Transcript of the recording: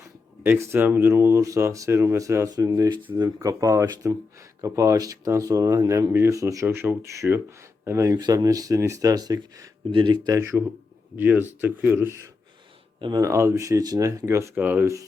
Ekstrem bir durum olursa serum mesela suyunu değiştirdim. Kapağı açtım. Kapağı açtıktan sonra nem biliyorsunuz çok çabuk düşüyor. Hemen yükselmesini istersek bu delikten şu cihazı takıyoruz. Hemen az bir şey içine göz kararı.